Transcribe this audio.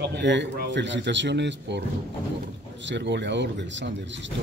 Felicitaciones por ser goleador del Sanders.